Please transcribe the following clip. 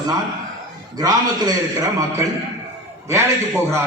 சொன்னால் கிராமத்தில் இருக்கிற மக்கள் வேலைக்கு போகிறார்கள்.